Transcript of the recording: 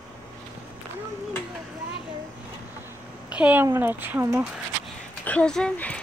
I don't need no ladder. Okay, I'm gonna tell my cousin.